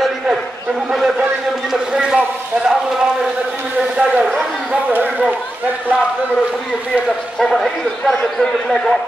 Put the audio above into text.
De Voetbal Bellingham hier met twee man. En de andere man is natuurlijk, even kijken, Ronnie van de Heuvel met plaats nummer 43 op een hele sterke tweede plek hoor.